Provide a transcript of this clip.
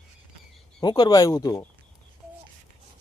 શું કરવા આવ્યું તું?